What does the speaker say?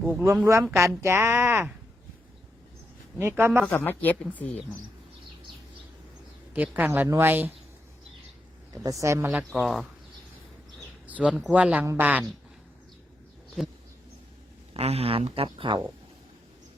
ปลูกรวมๆกันจ้า นี่ก็มากับมาเก็บจังซี่มันเก็บข้างละหน่วย ก็ไปใส่มะละกอ สวนครัวหลังบ้าน อาหารกับข้าว